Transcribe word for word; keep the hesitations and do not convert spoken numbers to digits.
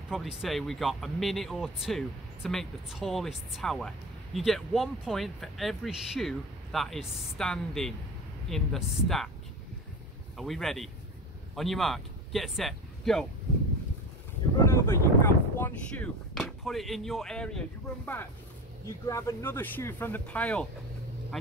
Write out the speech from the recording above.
Probably say we got a minute or two to make the tallest tower. You get one point for every shoe that is standing in the stack. Are we ready? On your mark, get set, go. You run over, you grab one shoe, you put it in your area, you run back, you grab another shoe from the pile.